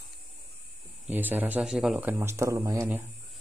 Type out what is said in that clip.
Ya saya rasa sih kalau KineMaster lumayan ya.